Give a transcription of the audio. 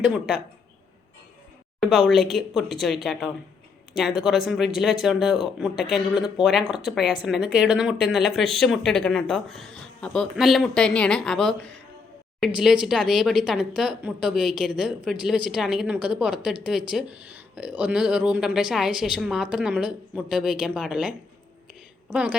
2 മുട്ട ഒരു ബൗളിലേക്ക് പൊട്ടിച്ചൊഴിക്കാം കേട്ടോ. ഞാനത് കുറേ ദിവസം ഫ്രിഡ്ജിൽ വെച്ചതുകൊണ്ട് മുട്ടയ്ക്ക് അതിന്റെ ഉള്ളിൽ നിന്ന് പോരാൻ കുറച്ച് പ്രയാസമുണ്ടായിരുന്നു. കേടുന്ന മുട്ടയൊന്നുമല്ല, ഫ്രഷ് മുട്ട എടുക്കണം കേട്ടോ. അപ്പോൾ നല്ല മുട്ട തന്നെയാണ്. അപ്പോൾ ഫ്രിഡ്ജിൽ വെച്ചിട്ട് അതേപടി തണുത്ത മുട്ട ഉപയോഗിക്കരുത്. ഫ്രിഡ്ജിൽ വെച്ചിട്ടാണെങ്കിൽ നമുക്കത് പുറത്തെടുത്ത് വെച്ച് ഒന്ന് റൂം ടെമ്പറേച്ചർ ആയ ശേഷം മാത്രം നമ്മൾ മുട്ട ഉപയോഗിക്കാൻ പാടുള്ളേ. അപ്പോൾ നമുക്ക്